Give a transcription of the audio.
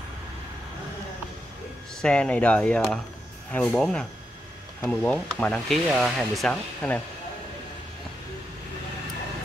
Xe này đời 24 nè, 24 mà đăng ký 216 anh em.